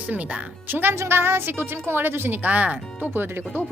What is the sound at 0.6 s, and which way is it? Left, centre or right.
Speech, right.